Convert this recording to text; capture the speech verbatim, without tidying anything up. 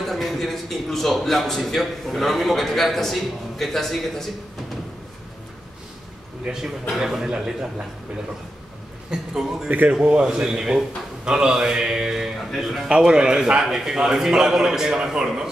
También tienes incluso la posición, porque no es lo mismo que esta cara está así, que está así, que está así. Yo sí me voy a poner las letras blancas en vez de rojas. ¿Cómo? Es que el juego es así. El nivel. No, lo de... Ah, bueno, la letra. Es que como el mismo color que mejor, ¿no?